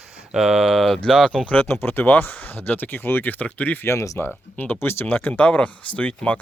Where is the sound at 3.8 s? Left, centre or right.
Left.